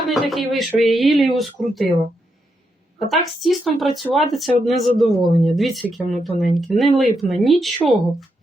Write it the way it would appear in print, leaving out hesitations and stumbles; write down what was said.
Такий вийшов, я еле його скрутила. А так з тістом працювати — це одне задоволення. Дивіться, яке воно тоненьке, не липне, нічого.